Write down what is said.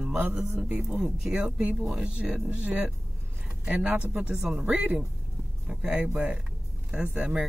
Mothers and people who killed people and shit and shit. And not to put this on the reading, okay, but that's the American.